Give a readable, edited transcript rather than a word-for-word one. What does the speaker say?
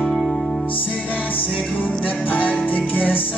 Será segunda parte que essa.